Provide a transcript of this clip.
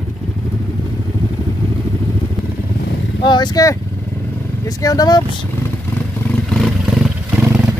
Oh, SK. SK on the moves.